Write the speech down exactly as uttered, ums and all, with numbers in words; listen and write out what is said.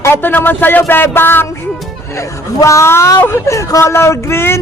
Eto naman sa'yo, Bebang. Wow! Color green.